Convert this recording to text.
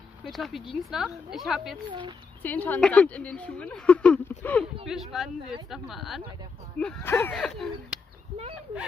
Mit Toffi ging's noch. Ich habe jetzt 10 Tonnen Sand in den Schuhen. Wir spannen sie jetzt nochmal an.